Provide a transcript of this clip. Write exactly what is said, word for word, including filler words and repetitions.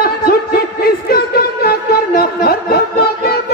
सुन्नी इसका गम ना करना, हर।